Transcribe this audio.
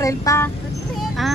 April pa.